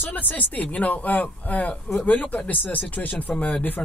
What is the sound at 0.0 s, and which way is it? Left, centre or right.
A man's voice, left.